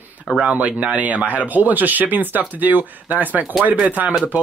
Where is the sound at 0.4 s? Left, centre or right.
Right.